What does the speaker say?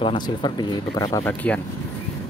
Warna silver di beberapa bagian.